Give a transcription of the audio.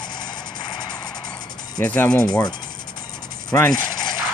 Guess that won't work. Crunch.